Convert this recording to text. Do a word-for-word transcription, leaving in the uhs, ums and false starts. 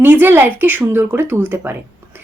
নিজের লাইফকে সুন্দর করে তুলতে পারে।